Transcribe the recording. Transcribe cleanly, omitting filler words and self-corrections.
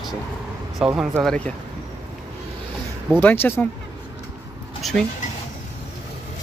Savdongizga baraka. Bug'doy necha so'm? 3000.